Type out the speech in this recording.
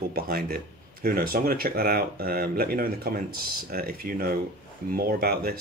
Behind it. Who knows? So I'm going to check that out. Let me know in the comments if you know more about this.